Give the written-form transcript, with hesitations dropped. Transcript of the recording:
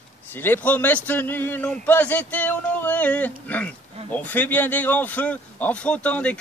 Si les promesses tenues n'ont pas été honorées, on fait bien des grands feux en frottant des